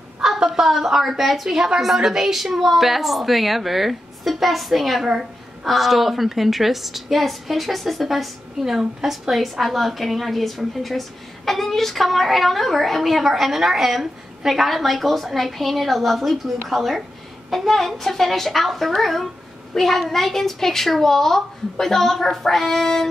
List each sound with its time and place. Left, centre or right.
0.2 s a woman's voice: centre
5.0 s a sound: centre
5.7 s a woman's voice: centre